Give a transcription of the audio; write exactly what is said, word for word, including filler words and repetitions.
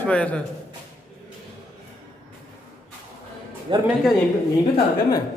Sir. यार मैं क्या यहीं पे यहीं पे था क्या मैं?